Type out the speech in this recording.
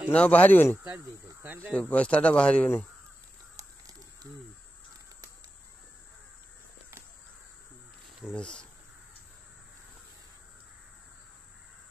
ନା, ବାହାରିବନି, ସେ ବସ୍ତାଟା ବାହାରିବନି। ବାସ୍।